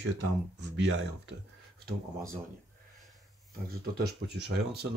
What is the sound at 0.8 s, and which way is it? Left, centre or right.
Speech, right.